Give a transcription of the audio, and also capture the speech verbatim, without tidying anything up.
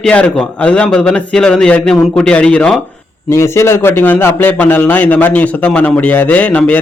இருக்கும். அதுதான் பார்த்தீங்கன்னா சீலர் வந்து ஏற்கனவே முன்கூட்டி அடிக்கிறோம். நீங்கள் சீலர் கோட்டிங் வந்து அப்ளை பண்ணலைன்னா இந்த மாதிரி நீங்கள் சுத்தம் பண்ண முடியாது. நம்ம.